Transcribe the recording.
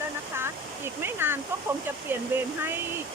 แล้วนะคะ อีกไม่นานก็คงจะเปลี่ยนเวรให้